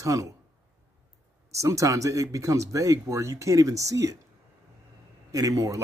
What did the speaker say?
Tunnel. Sometimes it becomes vague where you can't even see it anymore.